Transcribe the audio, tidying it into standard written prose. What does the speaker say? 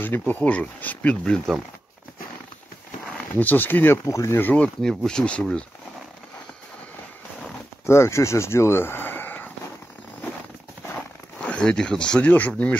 Не похоже. Спит, блин, там. Ни соски не опухли, ни живот не опустился, блин. Так, что сейчас сделаю? Этих отсадил, чтобы не мешали.